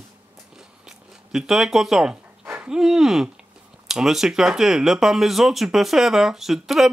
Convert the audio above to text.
Je suis très content. On va s'éclater. Le pain maison, tu peux faire, hein. C'est très